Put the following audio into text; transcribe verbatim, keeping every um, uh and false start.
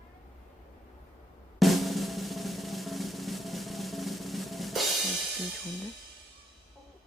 느낌이 좋은데?